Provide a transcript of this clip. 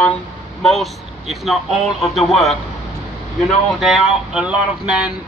Most, if not all, of the work. You know, there are a lot of men.